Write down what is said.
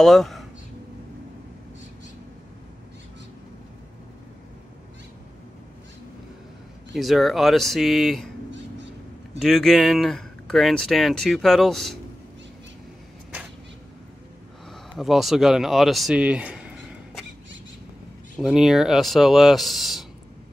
These are Odyssey Dugan Grandstand 2 pedals. I've also got an Odyssey Linear SLS.